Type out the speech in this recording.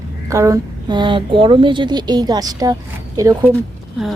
কারণ গরমে যদি এই গাছটা এরকম।